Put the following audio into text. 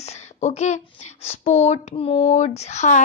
Okay, sport modes, hard.